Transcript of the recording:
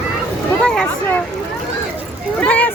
কোথায় আসছো? কোথায়?